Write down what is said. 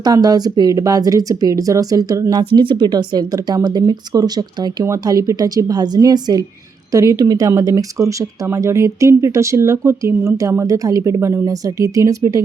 तांदळाचं पीठ, बाजरीचं पीठ जर असेल तर, नाचणीचं पीठ असेल तर त्यामध्ये मिक्स करू शकता किंवा थालीपीठाची भाजणी असेल तरी तुम्ही त्यामध्ये मिक्स करू शकता. माझ्याकडे हे 3 पीठं शिल्लक होती म्हणून त्यामध्ये थालीपीठ बनवण्यासाठी 3च पीठं.